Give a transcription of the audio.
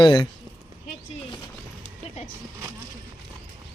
ह्याची पिठाची.